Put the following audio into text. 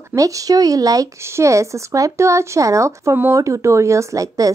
Make sure you like, share, subscribe to our channel for more tutorials like this.